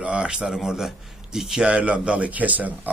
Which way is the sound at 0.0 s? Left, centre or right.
Centre.